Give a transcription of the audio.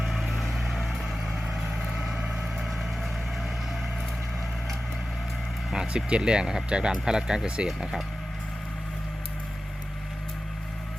57แรงนะครับ จากร้านพระรัตการเกษตรนะครับ